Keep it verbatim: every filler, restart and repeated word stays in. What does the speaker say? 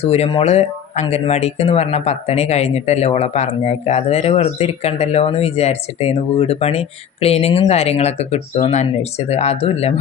സൂര്യമോള് അംഗൻവാടിക്ക് എന്ന് പറഞ്ഞാൽ പത്തണി കഴിഞ്ഞിട്ടല്ലേ ഓളെ പറഞ്ഞയക്കുക. അതുവരെ വെറുതെ ഇരിക്കണ്ടല്ലോ എന്ന് വിചാരിച്ചിട്ടേന്ന് വീട് പണി ക്ലീനിങ്ങും കാര്യങ്ങളൊക്കെ കിട്ടുമോയെന്ന് അന്വേഷിച്ചത്. അതുമില്ല.